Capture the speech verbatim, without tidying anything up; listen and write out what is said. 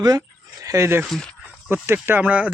এই দেখুন, প্রত্যেকটা আমরা।